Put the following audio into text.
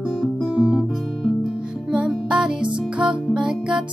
My body's cold, my guts.